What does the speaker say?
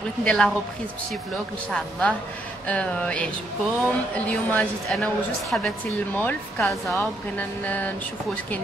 بغيت ندير la reprise بشي vlog ان شاء الله يعجبكم. اليوم جيت أنا وجوج صحاباتي للمول في كازا، بغينا نشوفوا واش كاين.